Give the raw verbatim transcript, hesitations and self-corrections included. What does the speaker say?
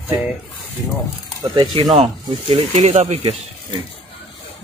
Pete Cino. Pete Cino, wis cilik-cilik tapi, guys. Eh.